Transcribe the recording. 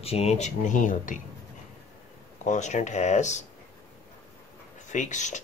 Change नहीं होती। Constant has fixed।